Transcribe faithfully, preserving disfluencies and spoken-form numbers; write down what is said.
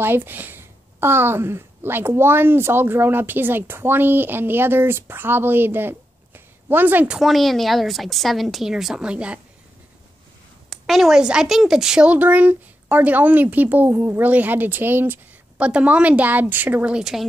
Life. Um, like one's all grown up, he's like twenty, and the other's probably the, one's like twenty and the other's like seventeen or something like that. Anyways, I think the children are the only people who really had to change, but the mom and dad should have really changed.